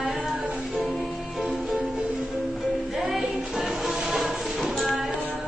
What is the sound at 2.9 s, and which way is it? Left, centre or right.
Music, centre.